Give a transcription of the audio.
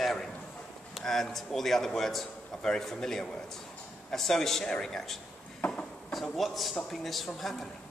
And all the other words are very familiar words. And so is sharing, actually. So what's stopping this from happening?